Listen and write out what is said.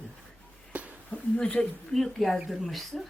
Yüzü büyük yazdırmışsın.